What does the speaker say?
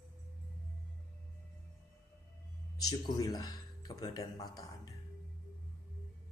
Syukurilah keberadaan mata Anda.